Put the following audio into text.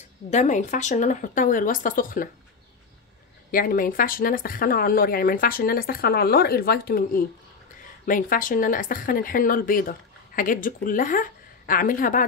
ده ما ينفعش ان أنا احطها وهي الوصفة سخنة، يعني ما ينفعش ان أنا اسخنها على النار، يعني ما ينفعش ان أنا اسخن على النار الفيتامين اي، ما ينفعش ان أنا اسخن الحنة البيضاء. الحاجات دي كلها اعملها بعد.